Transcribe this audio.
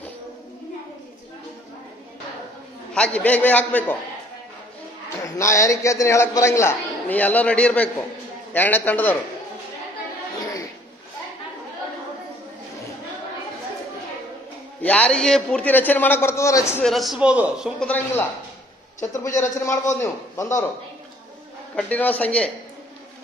ಹಾಕಿ, ಬೇಗ ಬೇಗ ಹಾಕಬೇಕು. ನಾ ಯಾರಿಗೆ ಕೇಳ್ತೀನಿ ಹೇಳಕ್ ಬರಂಗಿಲ್ಲ, ನೀ ಎಲ್ಲ ರೆಡಿ ಇರಬೇಕು. ಎರಡನೇ ತಂಡದವರು. ಯಾರಿಗೆ ಪೂರ್ತಿ ರಚನೆ ಮಾಡಕ್ ಬರ್ತದ ರಚಿಸ್ಬೋದು, ಸುಮ್ ಕುಂದ್ರಂಗಿಲ್ಲ. ಚತುರ್ಭುಜ ರಚನೆ ಮಾಡ್ಬೋದು ನೀವು ಬಂದವರು ಕಂಟಿನ್ಯೂಸ್ ಹಂಗೆ.